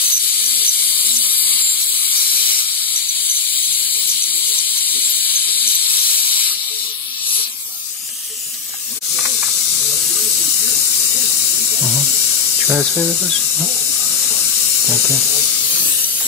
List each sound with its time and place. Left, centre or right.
0.0 s ratchet: right
2.1 s steam: right
5.9 s steam: right
9.7 s steam: centre
10.6 s hiss: centre
11.3 s electric toothbrush: centre
12.4 s hiss: centre